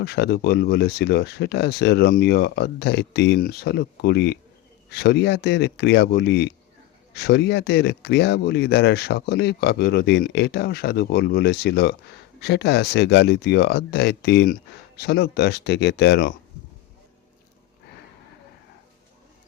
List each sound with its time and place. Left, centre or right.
0.0 s speech: left